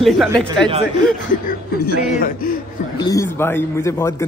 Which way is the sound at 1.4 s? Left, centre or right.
Left.